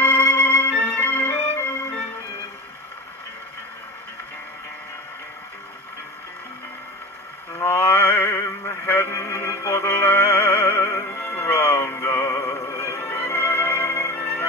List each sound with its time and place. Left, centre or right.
0.0 s music: left
7.5 s a sound: left
9.1 s music: left
11.1 s music: left